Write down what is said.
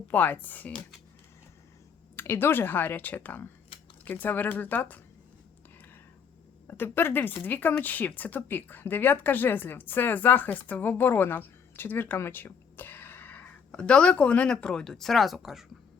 Окупації. І дуже гаряче там. Кінцевий результат. А тепер дивіться, двійка мечів — це тупик. Дев'ятка жезлів — це захист, оборона. Четвірка мечів. Далеко вони не пройдуть, зразу кажу.